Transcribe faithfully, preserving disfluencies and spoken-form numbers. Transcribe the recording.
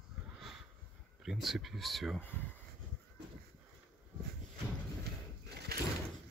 В принципе, все.